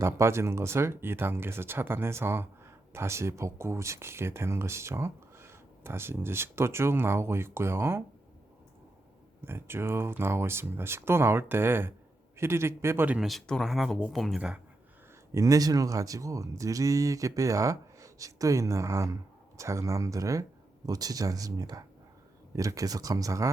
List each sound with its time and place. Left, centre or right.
0.0 s speech: right
9.4 s speech: right
13.2 s speech: centre
15.3 s speech: right